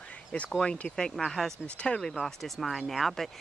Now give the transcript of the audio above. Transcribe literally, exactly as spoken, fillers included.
is going to think my husband's totally lost his mind now, but